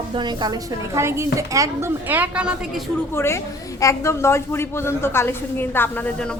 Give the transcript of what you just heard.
ধরনের কালেকশন এখানে কিন্তু একদম 1 আনা থেকে শুরু করে একদম 10 ভরি পর্যন্ত কালেকশন কিন্তু আপনাদের জন্য।